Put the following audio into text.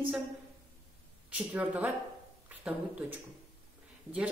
Четвертый лад, вторую точку. Держим.